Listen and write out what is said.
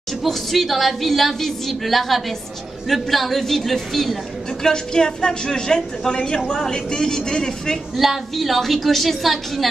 Je poursuis dans la ville l'invisible, l'arabesque, le plein, le vide, le fil. De cloche-pied à flaque, je jette dans les miroirs les dés, l'idée, les faits. La ville en ricochet s'incline.